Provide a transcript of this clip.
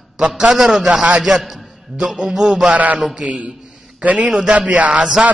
په قدر د حاجت د اوبو باران وکړي، کني نو دا بیا عذاب.